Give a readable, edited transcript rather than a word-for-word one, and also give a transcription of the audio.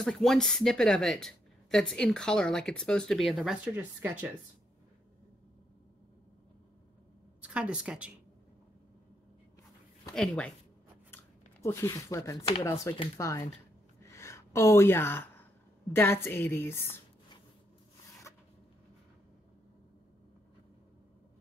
Like one snippet of it that's in color like it's supposed to be, and the rest are just sketches. It's kind of sketchy. Anyway, we'll keep it flipping, see what else we can find. Oh yeah, that's 80s.